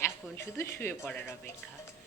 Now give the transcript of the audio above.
এখন শুধু শুয়ে পড়ার অপেক্ষা।